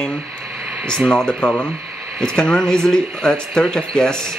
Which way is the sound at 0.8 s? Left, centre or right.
Centre.